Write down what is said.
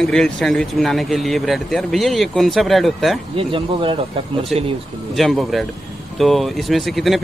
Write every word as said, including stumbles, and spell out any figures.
Grilled sandwich बनाने के लिए ब्रेड तैयार। भैया ये कौन सा ब्रेड होता है? ये जंबो ब्रेड होता है कमर्शियल यूज़ के लिए। Jumbo bread. तो इसमें से कितने?